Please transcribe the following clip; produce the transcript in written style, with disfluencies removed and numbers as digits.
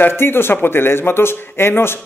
Ανεξαρτήτως αποτελέσματος ενός.